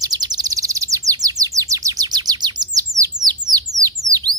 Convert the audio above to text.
(no speech)